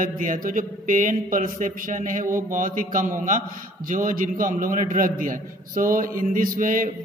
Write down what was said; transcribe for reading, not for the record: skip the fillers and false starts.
दिया, तो जो पेन परसेप्शन है वो बहुत ही कम होगा जो जिनको हम लोगों ने ड्रग दिया है। So in this way.